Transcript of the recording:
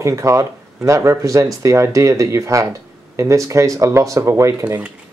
Card, and that represents the idea that you've had. In this case, a loss of awakening.